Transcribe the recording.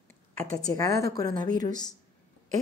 Ata a chegada do coronavirus.